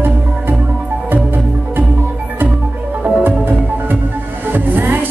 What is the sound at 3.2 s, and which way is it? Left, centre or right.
Music, right.